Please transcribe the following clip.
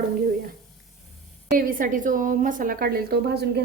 घेऊया. ग्रेव्हीसाठी जो मसाला काढलेला तो भाजून घ्या.